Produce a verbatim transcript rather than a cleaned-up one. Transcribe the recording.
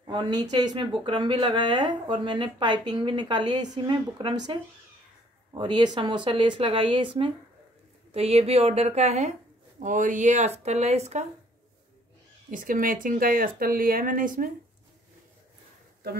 और नीचे इसमें बुकरम भी लगाया है और मैंने पाइपिंग भी निकाली है इसी में बुकरम से। और ये समोसा लेस लगाई है इसमें, तो ये भी ऑर्डर का है। और ये अस्तर है इसका, इसके मैचिंग का ये अस्तर लिया है मैंने इसमें। तो।